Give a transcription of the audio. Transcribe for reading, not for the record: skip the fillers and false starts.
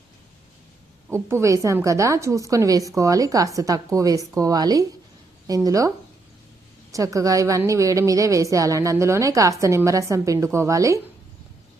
ఉప్పు వేసాం కదా, చూసుకొని వేసుకోవాలి, కాస్త తక్కువ వేసుకోవాలి. ఇందులో చక్కగా ఇవన్నీ వేడి మీదే వేసేయాలండి. అందులోనే కాస్త నిమ్మరసం పిండుకోవాలి.